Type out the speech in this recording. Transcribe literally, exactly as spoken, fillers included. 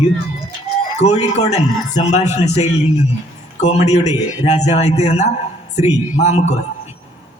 കോഴിക്കോടൻ സംഭാഷണ ശൈലിയിൽ നിന്നും കോമഡിയുടെ രാജാവായി തീർന്ന ശ്രീ മാമുക്കോയ.